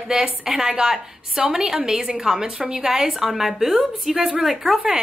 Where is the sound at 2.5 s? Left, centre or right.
Right; by 4.8 s centre.